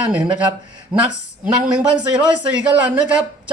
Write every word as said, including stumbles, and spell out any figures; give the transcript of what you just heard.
หนึ่งนะครับหนักหนัก หนึ่งพันสี่ร้อยสี่ กะรัตนะครับ